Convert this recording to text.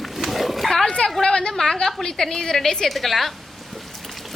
தால்ச்சா கூட வந்து மாங்காய் புளி தண்ணி இது ரெண்டையும் சேர்த்துக்கலாம்.